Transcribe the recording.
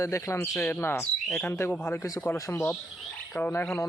দেখলাম যে না, এখান থেকেও ভালো কিছু করা সম্ভব, কারণ এখন।